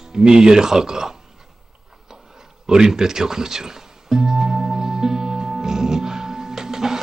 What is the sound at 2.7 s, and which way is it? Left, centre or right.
Music, right.